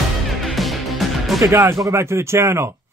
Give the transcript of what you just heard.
Okay guys, welcome back to the channel.